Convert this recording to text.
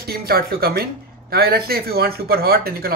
Steam starts to come in. Now let's say if you want super hot, then you can